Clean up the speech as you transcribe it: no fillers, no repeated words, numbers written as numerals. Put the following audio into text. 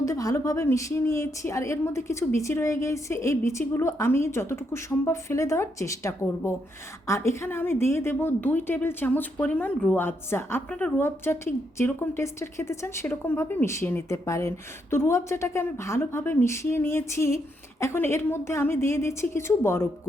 মধ্যে ভালোভাবে মিশিয়ে নিয়েছি। আর এর মধ্যে কিছু বিচি রয়ে গিয়েছে, এই বিচিগুলো আমি যতটুকু সম্ভব ফেলে দেওয়ার চেষ্টা করব। আর এখানে আমি দিয়ে দেব 2 টেবিল চামচ পরিমাণ রুহ আফজা। আপনারা রুহ আফজা ঠিক যেরকম টেস্টের খেতে চান সেরকমভাবে মিশিয়ে নিতে পারেন। তো রুহ আফজাটাকে আমি ভালোভাবে মিশিয়ে নিয়েছি। এখন এর মধ্যে আমি দিয়ে দিচ্ছি কিছু বরফ।